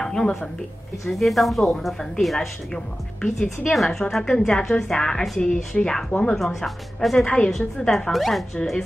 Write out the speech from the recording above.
用的粉饼，直接当做我们的粉底来使用了。比起气垫来说，它更加遮瑕，而且也是哑光的妆效，而且它也是自带防晒值。